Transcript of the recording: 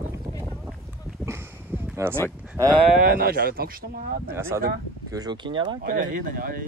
É, não, já estão acostumados. Engraçado que o Juquinha lá Olha aí, Daniel, olha aí.